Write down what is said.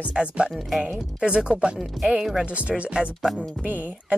As button A, physical button A registers as button B, and